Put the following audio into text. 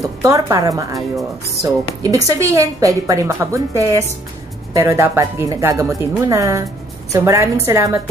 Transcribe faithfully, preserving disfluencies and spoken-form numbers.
Doktor para maayos. So, ibig sabihin, pwede pa rin makabuntis, pero dapat gagamutin muna. So, maraming salamat po.